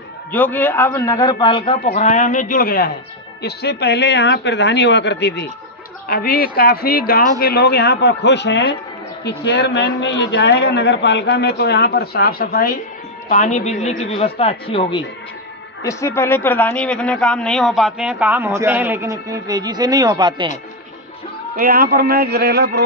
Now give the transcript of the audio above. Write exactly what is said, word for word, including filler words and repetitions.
जो कि अब नगर पालिका पुखरायां में जुड़ गया है। इससे पहले यहाँ प्रधानी हुआ करती थी। अभी काफ़ी गांव के लोग यहाँ पर खुश हैं कि चेयरमैन में ये जाएगा नगर पालिका में, तो यहाँ पर साफ सफाई, पानी, बिजली की व्यवस्था अच्छी होगी। इससे पहले प्रधानी में इतने काम नहीं हो पाते हैं, काम होते हैं लेकिन इतनी तेज़ी से नहीं हो पाते हैं। तो यहाँ पर मैं जरेला।